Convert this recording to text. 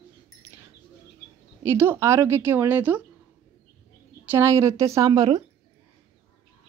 ಇದು ಆರೋಗ್ಯಕ್ಕೆ ಒಳ್ಳೆಯದು, ಚೆನ್ನಾಗಿರುತ್ತೆ ಸಾಂಬಾರು.